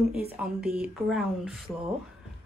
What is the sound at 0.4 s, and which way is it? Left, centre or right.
Speech, centre.